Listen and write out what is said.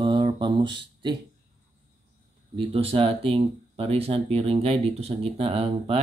Or pamusti. Dito sa ating parisan piring guide, dito sa gitna ang.